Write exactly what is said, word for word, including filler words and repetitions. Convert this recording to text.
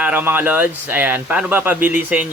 Araw mga Lods. Ayan, paano ba pabilisin?